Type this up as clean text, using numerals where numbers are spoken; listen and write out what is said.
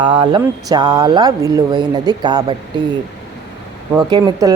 కాలం చాలా విలువైనది కాబట్టి. ఓకే మిత్రులు.